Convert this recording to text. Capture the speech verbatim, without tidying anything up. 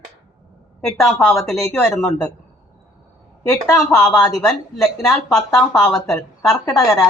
എട്ടാം ഭാവത്തിലേക്ക് വരുന്നുണ്ട്. എട്ടാം ഭാവാധിപൻ ലഗ്നാൽ പത്താം ഭാവത്തിൽ കർക്കിടക.